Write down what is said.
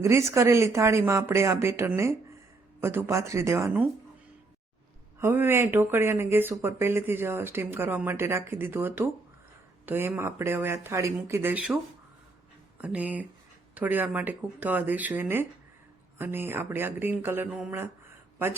Greece કરેલી થાળીમાં આપણે આ બેટરને બધું પાથરી દેવાનું. હવે મેં ઢોકળિયાને ગેસ ઉપર પહેલેથી જ સ્ટીમ કરવા માટે રાખી દીધું હતું, તો એમાં આપણે હવે આ થાળી મૂકી દઈશું અને થોડી વાર માટે કૂક થવા દઈશું એને. અને આપણે આ ગ્રીન કલરનું હમણાં.